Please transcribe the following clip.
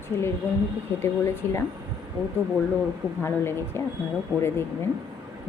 ছেলের বন্ধুকে খেতে বলেছিলাম, ও তো বললো ওর খুব ভালো লেগেছে, আপনারাও করে দেখবেন।